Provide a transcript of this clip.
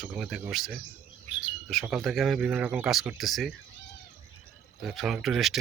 ঘুম থেকে উঠছে। তো সকাল থেকে আমি বিভিন্ন রকম কাজ করতেছি। তো এখন একটু রেস্ট।